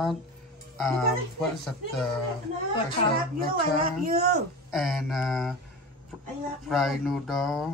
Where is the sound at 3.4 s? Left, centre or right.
Right.